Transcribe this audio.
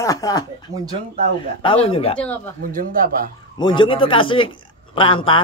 Munjung tahu nggak? Tahu munjung nggak? Munjung apa? Munjung itu apa? Munjung itu kasih rantang.